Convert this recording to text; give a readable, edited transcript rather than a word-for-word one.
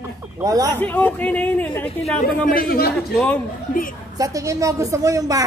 Wala. Kasi okay na yun eh. Nakikinabang ang mahihirap doon. Hindi. Sa tingin mo, gusto mo yung bahay?